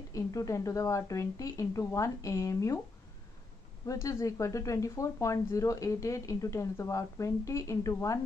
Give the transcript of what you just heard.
Into 10 to the power 20 into 1 AMU, which is equal to 24.088 into 10 to the power 20 into 1